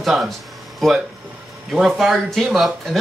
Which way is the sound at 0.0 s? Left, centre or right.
Centre.